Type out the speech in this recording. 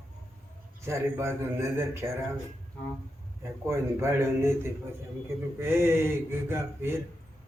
ચારે બાજુ નજર ઠેરાવી. એ કોઈને ભાળ્યો નહીં. પછી એમ કીધું કે એ ગીગા પીર.